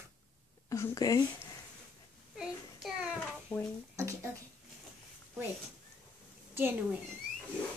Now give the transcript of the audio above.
Okay. Wait. Okay. Wait. January.